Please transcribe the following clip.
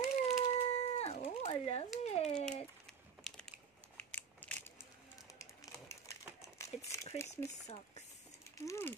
Oh, I love it. It's Christmas socks.